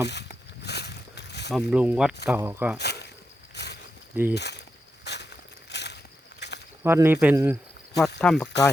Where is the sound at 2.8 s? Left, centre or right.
Left.